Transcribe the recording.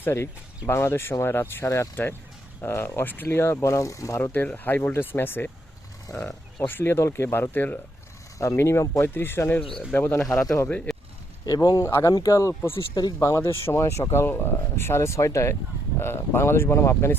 তারিখ বাংলাদেশ সময় রাত 8:30টায় অস্ট্রেলিয়া বনাম ভারতের হাই ভোল্টেজ ম্যাচে অস্ট্রেলিয়া দলকে ভারতের মিনিমাম 35 রানের ব্যবধানে হারাতে হবে। এবং আগামীকাল 25 তারিখ বাংলাদেশ সময় সকাল 6:30টায় বাংলাদেশ বনাম আফগানিস্তান।